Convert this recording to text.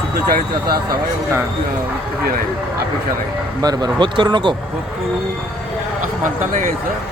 शुद्ध चारित्र्याचा असावा एवढी हे राहील, अपेक्षा राहील. बरं बरं होत करू नको. होतकरू असं म्हणता नाही यायचं.